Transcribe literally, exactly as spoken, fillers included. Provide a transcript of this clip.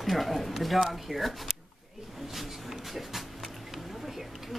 Uh, the dog here. Okay, and she's going to come on over here. Come